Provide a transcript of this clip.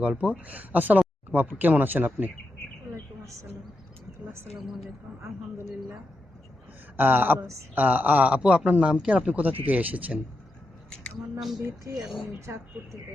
গল্প। আসসালামু আলাইকুম আপু, কেমন আছেন আপনি? ওয়ালাইকুম আসসালাম। আসসালামু আলাইকুম। আলহামদুলিল্লাহ, ভালো আছি। আপু, আপনার নাম কি আর আপনি কোথা থেকে এসেছেন? আমার নাম বিথি, আমি চাঁদপুর থেকে।